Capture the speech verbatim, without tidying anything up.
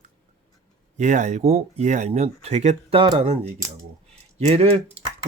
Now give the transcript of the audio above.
얘 알고 얘 알면 되겠다라는 얘기라고. 얘를.